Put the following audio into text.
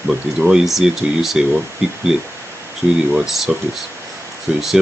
But it's more easier to use a what PicPlane through the what surface. So you see.